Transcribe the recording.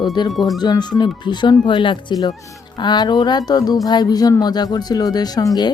ওদের গর্জন শুনে ভীষণ ভয় লাগছিল। আর ওরা তো দু ভাই ভীষণ মজা করছিল ওদের সঙ্গে।